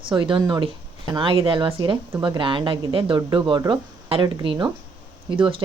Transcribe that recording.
So ಇದೊಂದು ನೋಡಿ, ಚೆನ್ನಾಗಿದೆ ಅಲ್ವಾ ಸೀರೆ? ತುಂಬ ಗ್ರ್ಯಾಂಡ್ ಆಗಿದೆ. ದೊಡ್ಡ border, parrot green. ಇದು ಅಷ್ಟೇ.